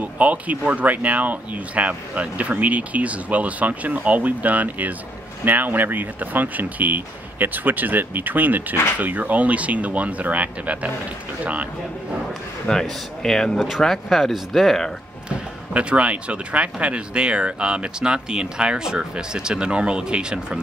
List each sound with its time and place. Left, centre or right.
0.0 s speech: right
12.6 s a man's voice: centre
13.6 s speech: centre
15.2 s speech: right